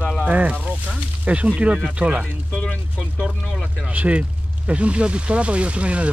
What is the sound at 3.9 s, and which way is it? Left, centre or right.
Speech, right.